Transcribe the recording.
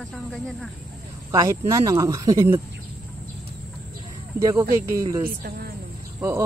Saan ganyan ah? Kahit na nangangalay na. Hindi ako kikilos. Kita nga no. Oo.